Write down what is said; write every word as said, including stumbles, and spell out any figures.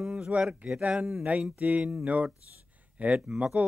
Were getting nineteen knots at Muckle.